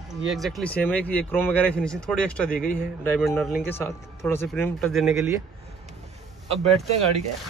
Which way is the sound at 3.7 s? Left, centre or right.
Centre.